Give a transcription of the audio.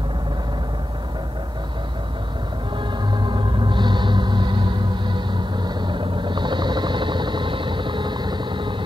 (no speech)